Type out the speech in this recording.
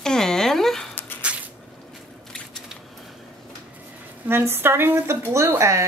In. And then starting with the blue